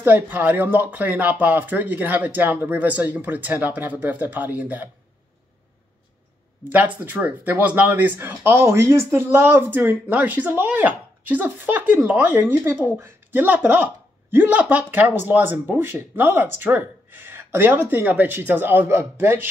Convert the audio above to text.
Birthday party, I'm not cleaning up after it. You can have it down the river so you can put a tent up and have a birthday party in that. That's the truth. There was none of this, oh, he used to love doing... No, she's a liar. She's a fucking liar. And you people, you lap it up. You lap up Carol's lies and bullshit. No, that's true. The other thing I bet she tells, I bet